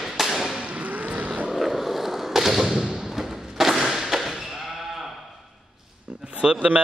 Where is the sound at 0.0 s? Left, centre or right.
Centre.